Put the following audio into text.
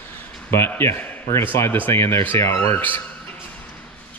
But yeah, we're gonna slide this thing in there, see how it works.